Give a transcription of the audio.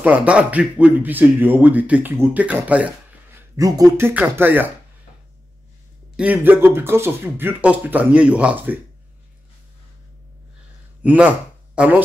That drip wey you be say you dey always dey take, you go take am tire. You go take am tire. If they go because of you build hospital near your house there. Now, I no.